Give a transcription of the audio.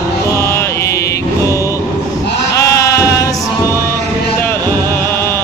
Iku asma.